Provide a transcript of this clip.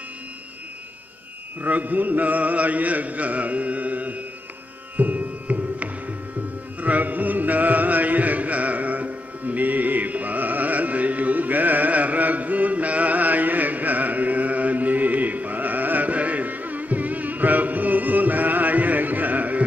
Raghunayaka Raghunayaka నీ పాదయుగ రఘునాయక నీ పాద రఘునాయక.